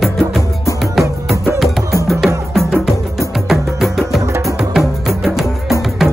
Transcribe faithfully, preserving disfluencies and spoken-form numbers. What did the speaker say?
(no speech)